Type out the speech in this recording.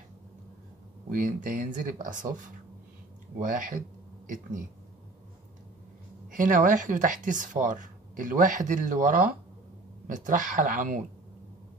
وده ينزل يبقى 0 1 2. هنا واحد وتحتيه صفار، الواحد اللي وراه مترحل عمود.